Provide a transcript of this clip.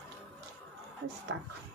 Ось так.